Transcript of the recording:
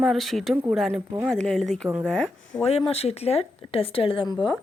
ஷீட்டும் கூட அனுப்புவோம், அதில் எழுதிக்கோங்க. OMR ஷீட்டில் டெஸ்ட் எழுதும்போது.